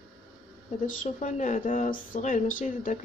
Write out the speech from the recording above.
هذا الشوفان هذا الصغير ماشي داك.